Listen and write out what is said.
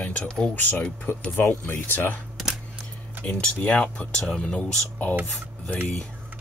Going to also put the voltmeter into the output terminals of the